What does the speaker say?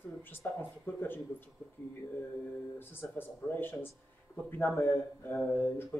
Przez taką strukturkę, czyli do strukturki sysfs operations, podpinamy już.